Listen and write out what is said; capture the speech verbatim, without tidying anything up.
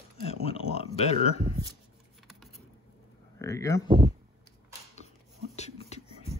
That went a lot better. There you go. One, two, three.